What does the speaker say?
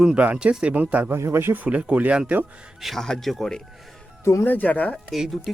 Branches এবং তার পাশাপাশি ফুলের কলি আনতেও সাহায্য করে। তোমরা যারা এই দুটি